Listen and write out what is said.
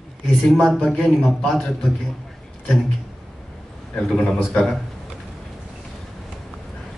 ಈ ಸಿನಿಮಾದ ಬಗ್ಗೆ, ನಿಮ್ಮ ಪಾತ್ರದ ಬಗ್ಗೆ ಜನಕ್ಕೆ. ಎಲ್ರಿಗೂ ನಮಸ್ಕಾರ.